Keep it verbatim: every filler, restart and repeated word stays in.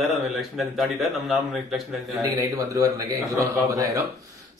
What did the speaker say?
லட்சுமி தாண்டிட்டார். நம்ம நாம லட்சுமி இன்னைக்கு நைட்டு வந்துருவார் நினைக்கிறேன். எங்க ஐம்பதாயிரம்.